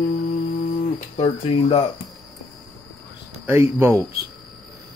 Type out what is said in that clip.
13.8 volts.